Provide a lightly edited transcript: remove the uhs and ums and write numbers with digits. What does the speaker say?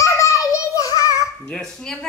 Yes.